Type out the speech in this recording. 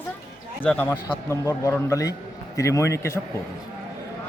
যাক, আমার 7 নম্বর বরণডালি ত্রিমোহিনী কেশবপুর।